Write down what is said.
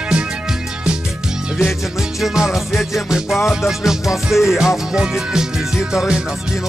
Ведь нынче на рассвете мы подожмем хвосты, а в полдень инквизиторы нас кинут.